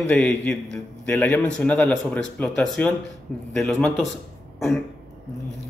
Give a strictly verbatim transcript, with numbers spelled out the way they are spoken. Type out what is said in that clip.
De, de la ya mencionada la sobreexplotación de los mantos.